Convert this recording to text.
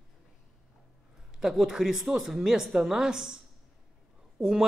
Так вот, Христос вместо нас.